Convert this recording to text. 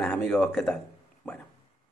Amigos, ¿qué tal? Bueno.